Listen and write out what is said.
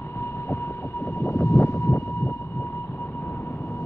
(no speech)